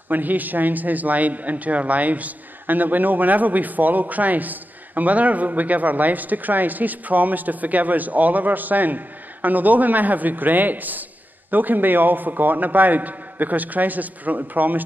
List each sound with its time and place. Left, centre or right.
0.1 s a man's voice: right